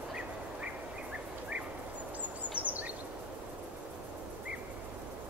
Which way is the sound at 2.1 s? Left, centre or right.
Right.